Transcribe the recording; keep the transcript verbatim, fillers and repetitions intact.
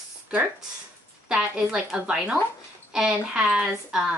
Skirt that is like a vinyl and has um,